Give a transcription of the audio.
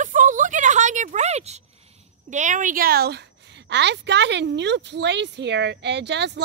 Look at the hanging bridge. There we go. I've got a new place here. And just